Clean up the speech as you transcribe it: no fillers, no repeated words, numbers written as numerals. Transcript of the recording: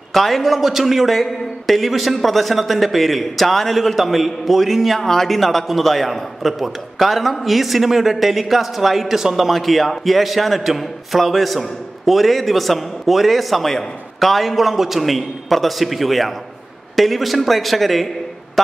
കായംകുളം കൊച്ചുണ്ണിയുടെ ടെലിവിഷൻ പ്രദർശനത്തിന്റെ പേരിൽ ചാനലുകൾ തമ്മിൽ പൊരിഞ്ഞ അടി നടക്കുന്നതായാണ് റിപ്പോർട്ട്. കാരണം ഈ സിനിമയുടെ ടെലികാസ്റ്റ് റൈറ്റ് സ്വന്തമാക്കിയ ഏഷ്യാനെറ്റും ഫ്ലവേഴ്സും ഒരേ ദിവസം ഒരേ സമയം കായംകുളം കൊച്ചുണ്ണി പ്രദർശിപ്പിക്കുകയാണ്. ടെലിവിഷൻ പ്രേക്ഷകരെ